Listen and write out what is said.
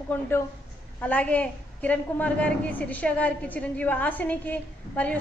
అలాగే కిరణ్ కుమార్ గారికి, శిరీష గారికి, చిరంజీవి హాసినికి మరియు.